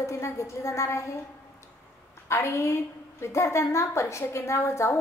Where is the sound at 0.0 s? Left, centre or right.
Left.